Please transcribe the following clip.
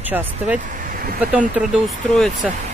Участвовать и потом трудоустроиться.